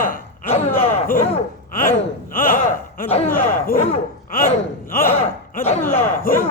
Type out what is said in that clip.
আল্লাহু আল্লাহ আল্লাহু আল্লাহ আল্লাহু।